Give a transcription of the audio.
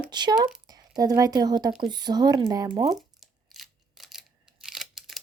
Та давайте його так ось згорнемо.